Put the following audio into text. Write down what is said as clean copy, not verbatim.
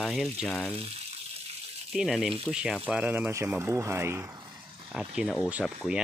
Dahil dyan, tinanim ko siya para naman siya mabuhay at kinausap ko yan.